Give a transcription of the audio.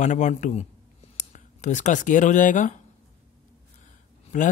1/2, तो इसका स्क्वायर हो जाएगा। प्लस।